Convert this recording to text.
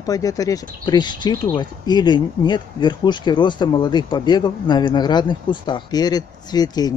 Пойдет речь, прищипывать или нет верхушки роста молодых побегов на виноградных кустах перед цветением.